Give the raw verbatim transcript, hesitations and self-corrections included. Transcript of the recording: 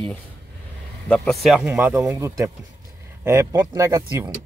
Dá pra ser arrumado ao longo do tempo. É, ponto negativo.